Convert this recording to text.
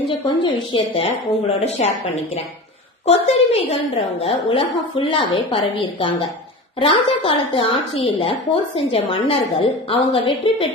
கொஞ்சம் விஷயத்த உங்களோட ஷேர் பண்ணிக்கிறேன். கொத்தடிமைகள்ன்றவங்க உலகம் ஃபுல்லாவே பரவி இருக்காங்க. ராஜா காலத்து ஆட்சியில போர் செஞ்ச மன்னர்கள் அவங்க வெற்றி பெற்ற